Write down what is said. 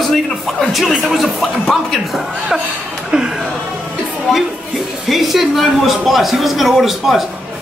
Wasn't even a fucking chili, that was a fucking pumpkin. He said no more spice. He wasn't going to order spice.